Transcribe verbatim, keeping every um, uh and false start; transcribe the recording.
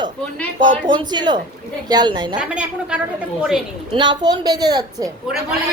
Phone ছিল, খেয়াল নাই না। তার মানে এখনো কারোর হাতে পড়েনি। না, ফোন বেজে যাচ্ছে। ওরা বলে।